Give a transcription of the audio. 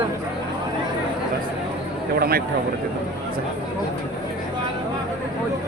बस, तेवढा माईक ठेवा बरं तिथं. जा.